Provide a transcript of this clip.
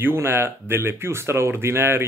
Di una delle più straordinarie.